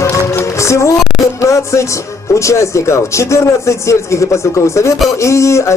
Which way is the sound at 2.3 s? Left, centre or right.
Left.